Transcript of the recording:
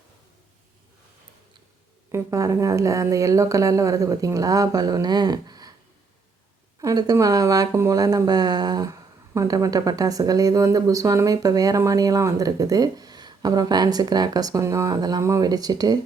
பாருங்கள், அதில் அந்த எல்லோ கலரில் வருது பார்த்தீங்களா பலூனு. அடுத்து வழக்கம் போல் நம்ம மற்ற மற்ற பட்டாசுகள். இது வந்து புஸ்வானமே இப்போ வேறு மாதிரியெல்லாம் வந்திருக்குது. அப்புறம் ஃபேன்சி கிராக்கர்ஸ் கொஞ்சம் அதெல்லாமும் வெடிச்சிட்டு.